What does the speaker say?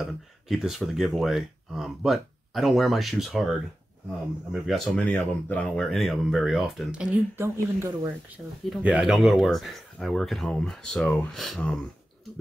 Keep this for the giveaway. But I don't wear my shoes hard. I mean, we've got so many of them that I don't wear any of them very often. And you don't even go to work, so you don't. Yeah, I don't go to work. I work at home. So.